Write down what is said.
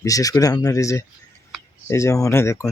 বিশেষ করে আপনার এই যে ওখানে দেখুন।